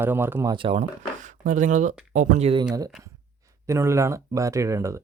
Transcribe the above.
Arrow mark match ആവണം. എന്നിട്ട് നിങ്ങളത് ഓപ്പൺ ചെയ്ത് കഴിഞ്ഞാൽ ഇതിനുള്ളിലാണ് ബാറ്ററി ഇടേണ്ടത്.